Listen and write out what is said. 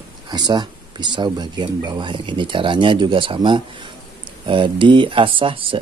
Asah pisau bagian bawah yang ini caranya juga sama, diasah.